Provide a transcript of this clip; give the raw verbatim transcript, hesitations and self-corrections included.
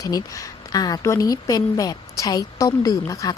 ชนิด ตัวนี้เป็นแบบใช้ต้มดื่มนะคะ